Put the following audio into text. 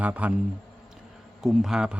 ภาพันธ์ กุมภา